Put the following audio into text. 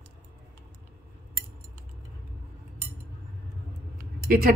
ये।